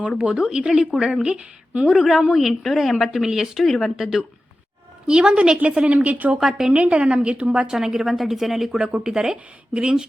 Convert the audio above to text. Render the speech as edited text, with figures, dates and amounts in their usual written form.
ನೋಡ್ಬೋದು. ಇದರಲ್ಲಿ ಕೂಡ ನಮಗೆ 3 ಗ್ರಾಮು 880 ಮಿಲಿಯಷ್ಟು ಇರುವಂಥದ್ದು. ಈ ಒಂದು ನೆಕ್ಲೆಸ್ ಅಲ್ಲಿ ನಮಗೆ ಚೋಕರ್ ಪೆಂಡೆಂಟ್ ಅನ್ನು ನಮಗೆ ತುಂಬಾ ಚೆನ್ನಾಗಿರುವಂಥ ಡಿಸೈನ್ ಅಲ್ಲಿ ಕೂಡ ಕೊಟ್ಟಿದ್ದಾರೆ. ಗ್ರೀನ್.